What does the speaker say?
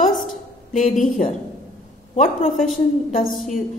First lady here. What profession does she?